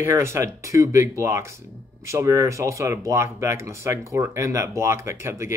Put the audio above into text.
Harris had two big blocks. Shelby Harris also had a block back in the second quarter and that block that kept the game.